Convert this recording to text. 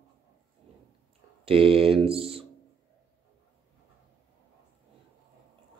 Tens.